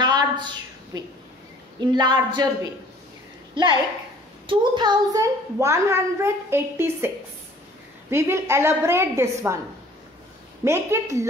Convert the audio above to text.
Large way, in larger way. Like 2186. We will elaborate this one. Make it